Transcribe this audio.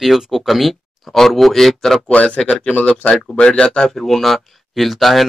है उसको कमी, और वो एक तरफ को ऐसे करके मतलब साइड को बैठ जाता है, फिर वो ना हिलता है।